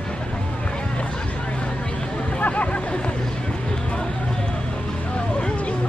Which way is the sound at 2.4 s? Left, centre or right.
Left.